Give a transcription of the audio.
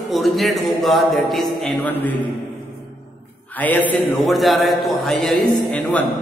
Originate होगा that is N1 value. Higher से lower जा रहा है तो higher is N1।